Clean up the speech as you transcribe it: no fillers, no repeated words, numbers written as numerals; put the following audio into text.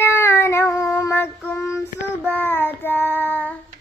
نومكم سباتا.